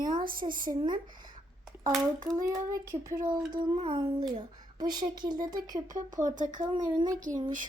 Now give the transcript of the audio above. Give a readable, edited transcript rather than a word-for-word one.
Sesini algılıyor ve küpür olduğunu anlıyor. Bu şekilde de küpür portakalın evine girmiş.